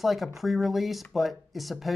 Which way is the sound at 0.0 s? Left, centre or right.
Centre.